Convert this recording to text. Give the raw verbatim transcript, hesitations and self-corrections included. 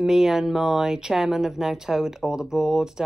Me and my chairman have now told all the boards down.